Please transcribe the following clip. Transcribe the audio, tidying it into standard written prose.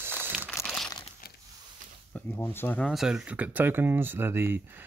Put them to one side now. So let's look at tokens. They're the